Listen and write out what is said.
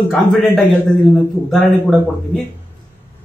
Confident ಆಗಿ ಹೇಳ್ತಾ ಇದ್ದೀನಿ ಅನ್ನೋದಕ್ಕೆ ಉದಾಹರಣೆ ಕೂಡ ಕೊಡ್ತೀನಿ.